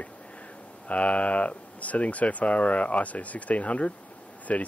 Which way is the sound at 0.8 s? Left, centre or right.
Left.